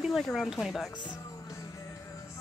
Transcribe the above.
Be like around 20 bucks.